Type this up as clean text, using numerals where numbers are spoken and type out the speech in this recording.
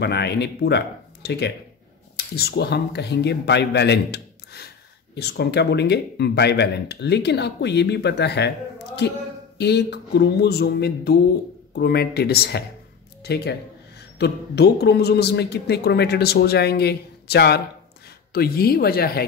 बनाया, यानी पूरा, ठीक है, इसको हम कहेंगे बाइवैलेंट। इसको हम क्या बोलेंगे? बाइवैलेंट। लेकिन आपको ये भी पता है कि एक क्रोमोसोम में दो क्रोमेटिड्स है, ठीक है, तो दो क्रोमोसोम्स में कितने क्रोमेटिड्स हो जाएंगे? चार। तो यही वजह है।